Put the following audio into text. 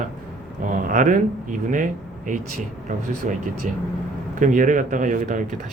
R은 2분의 H라고 쓸 수가 있겠지. 그럼 얘를 갖다가 여기다가 이렇게 다시.